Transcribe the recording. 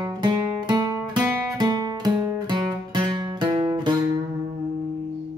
(no speech)